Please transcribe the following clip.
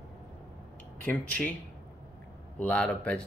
Kimchi, a lot of vegetables.